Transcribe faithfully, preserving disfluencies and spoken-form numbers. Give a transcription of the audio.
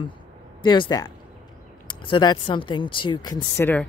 There's that. So that's something to consider.